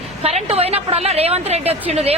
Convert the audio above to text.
Current పోయినప్పుడల్లా Revanth Reddy వచ్చిండు.